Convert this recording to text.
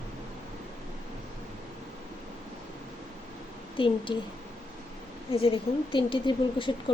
তিনটি। এই যে দেখুন, তিনটি ট্রিপল ক্রোশেট।